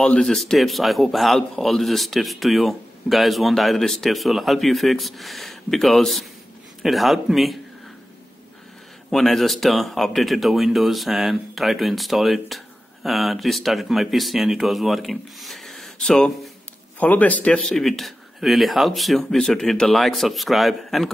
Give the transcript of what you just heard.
All these steps, I hope help all these steps to you guys. One the other steps will help you fix, because it helped me when I just updated the Windows and tried to install it, restarted my PC, and it was working. So follow the steps. If it really helps you, be sure to hit the like, subscribe and